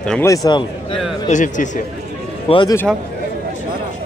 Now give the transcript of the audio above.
درهم. الله يسهل، الله يجيب التيسير. وهادو شحال؟